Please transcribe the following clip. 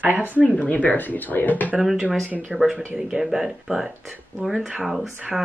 I have something really embarrassing to tell you. Then I'm gonna do my skincare, brush my teeth, and get in bed. But Lauren's house has